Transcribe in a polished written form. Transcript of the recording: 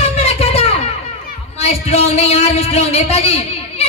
में रखा था। अम्मा स्ट्रॉन्ग नहीं, आर्म स्ट्रॉन्ग नेताजी।